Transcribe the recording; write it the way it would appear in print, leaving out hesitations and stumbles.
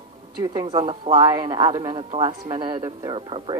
Do things on the fly and add them in at the last minute if they're appropriate.